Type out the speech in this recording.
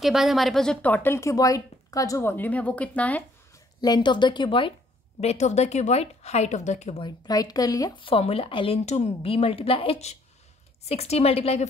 के बाद हमारे पास जो टोटल क्यूबॉइड का जो वॉल्यूम है वो कितना है, length of the cuboid, breadth of the cuboid, height of the cuboid. Write कर लिया formula L into B multiply H, 60 multiply.